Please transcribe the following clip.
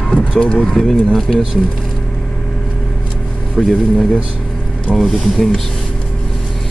It's all about giving and happiness and forgiving, I guess. All the different things.